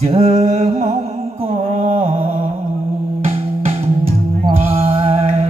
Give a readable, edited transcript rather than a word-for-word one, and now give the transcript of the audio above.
Chờ mong con hoài.